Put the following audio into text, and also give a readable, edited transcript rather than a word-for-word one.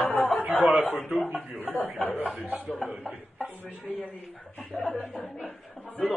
Tu vois la photo de Nibiru, puis voilà, c'est l'histoire de Bon, ben, je vais y aller. Non, non.